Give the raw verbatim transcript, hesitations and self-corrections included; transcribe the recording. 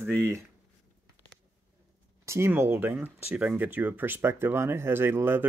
The T-molding, see if I can get you a perspective on it, has a leather